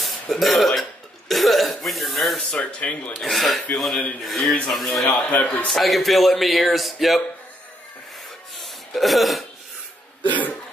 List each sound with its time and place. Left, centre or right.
0.0 s speech: centre
2.6 s speech: left
3.2 s speech: centre
5.2 s speech: left
5.7 s speech: centre
8.5 s a sound: centre